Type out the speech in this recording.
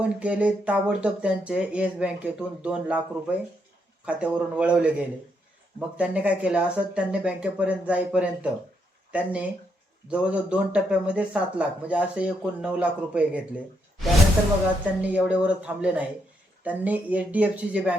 केले, ताबडतोब त्यांचे येस बँकेतून 2 लाख रुपये खात्यावरून वळवले गेले. मग त्यांनी काय केलं, असं त्यांनी बँकेपर्यंत जाईपर्यंत त्यांनी जवळजवळ दोन टप्प्यामध्ये 7 लाख, म्हणजे असे एकूण 9 लाख रुपये घेतले. त्यानंतर बघा, त्यांनी एवढ्यावरच थांबले नाही. त्यांनी HDFC जे बँक.